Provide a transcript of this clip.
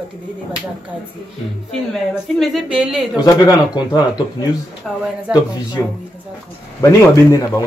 Bato ebele baza kati film, bafilm eza ebele. Oza mpe kaka na contrat na Top News? Top Vision. Baninga babende na bango.